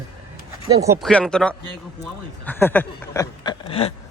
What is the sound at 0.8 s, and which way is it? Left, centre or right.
Speech, centre.